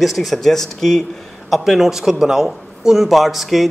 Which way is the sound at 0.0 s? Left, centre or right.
Centre.